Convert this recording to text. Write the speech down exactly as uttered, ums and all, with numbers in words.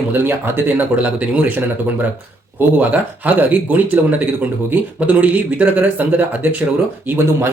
ಮೊದಲನೆಯ ಆದ್ಯತೆಯನ್ನ ಕೊಡಲಾಗುತ್ತೆ ನೀವು ರೇಷನ್ ಅನ್ನ ತಗೊಂಡು ಬರಕ್ ಹೋಗುವಾಗ. ಹಾಗಾಗಿ ಗೋಣಿಚೀಲವನ್ನ ತೆಗೆದುಕೊಂಡು ಹೋಗಿ. ಮತ್ತು ನೋಡಿ, ಇಲ್ಲಿ ವಿತರಕರ ಸಂಘದ ಅಧ್ಯಕ್ಷರವರು ಈ ಒಂದು ಮಾಹಿತಿ.